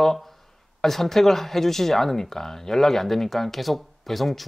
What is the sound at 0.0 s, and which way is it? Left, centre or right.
Speech, centre.